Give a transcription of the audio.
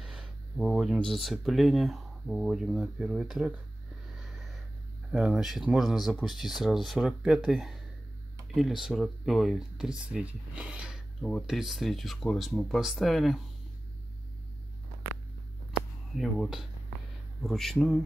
Выводим зацепление, выводим на первый трек. Значит, можно запустить сразу 45 или 40, ой, 33. Вот 33 скорость мы поставили. И вот вручную.